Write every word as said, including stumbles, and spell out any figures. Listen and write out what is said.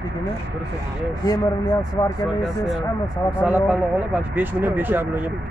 Bir sotiga. Temirini ham svarkalaysiz, hamma salafani. Salapanni olib, besh million, besh yarim millionga.